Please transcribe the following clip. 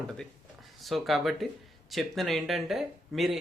ఉంటుంది. సో కాబట్టి చెప్తున్నా ఏంటంటే మీరు.